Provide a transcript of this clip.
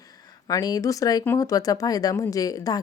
आणि दुसरा एक महत्त्वाचा फायदा म्हणजे.